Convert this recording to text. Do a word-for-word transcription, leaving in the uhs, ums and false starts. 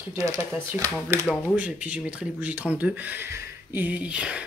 Truc de la pâte à sucre en bleu, blanc, rouge. Et puis je mettrai les bougies trente-deux. Il...